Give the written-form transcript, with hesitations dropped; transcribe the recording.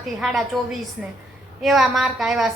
24.5 ને એવા માર્ક આવ્યા.